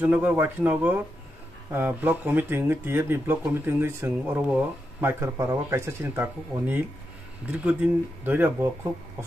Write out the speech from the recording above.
Nagar Wakhinagar block committee wngwi TF ni block committee wngwi chwng oro o Maikhor para o kaisa chini takhuk Onil dirghodin dhoira bo khub.